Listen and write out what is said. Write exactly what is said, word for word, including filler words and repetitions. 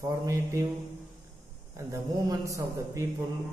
Formative and the movements of the people.